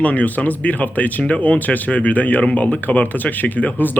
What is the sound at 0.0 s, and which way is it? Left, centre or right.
Speech, left.